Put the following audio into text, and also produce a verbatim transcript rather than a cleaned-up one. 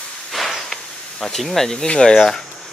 Và chính là những cái người.